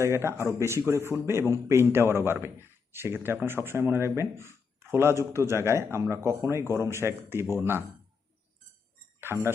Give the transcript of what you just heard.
জায়গাটা আরও বেশি করে ফুলবে এবং পেইনটাও আরও বাড়বে। সেক্ষেত্রে আপনারা সবসময় মনে রাখবেন, ফোলাযুক্ত জায়গায় আমরা কখনোই গরম সেক দিব না, ঠান্ডা।